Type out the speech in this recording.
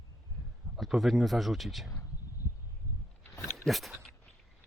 Odpowiednio zarzucić. Jest!